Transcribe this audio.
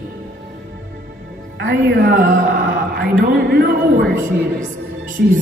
I don't know where she is. She's